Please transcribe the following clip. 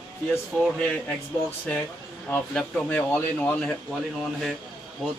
PS4 है, Xbox है, आप लैपटॉप है, all in one है, all in one है, बहुत।